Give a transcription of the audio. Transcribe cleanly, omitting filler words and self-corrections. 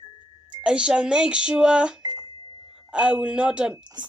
I shall make sure I will not.